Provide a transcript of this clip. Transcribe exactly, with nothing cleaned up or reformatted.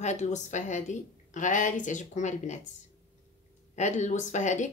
هاد الوصفة هذه غادي تعجبكم البنات. هاد الوصفة هذه.